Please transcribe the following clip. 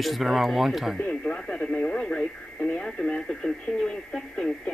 Been around a long time. Drop out of mayoral race in the aftermath of continuing sexting scandal.